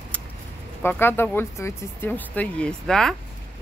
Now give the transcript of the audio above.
Пока довольствуйтесь тем, что есть, да?